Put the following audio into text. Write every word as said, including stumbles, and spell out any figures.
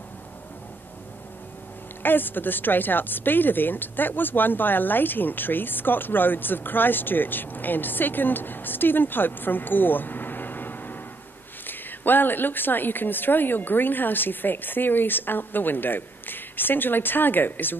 As for the straight-out speed event, that was won by a late entry, Scott Rhodes of Christchurch, and second, Stephen Pope from Gore. Well, it looks like you can throw your greenhouse effect theories out the window. Central Otago is